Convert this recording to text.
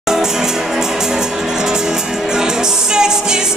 Your sex is.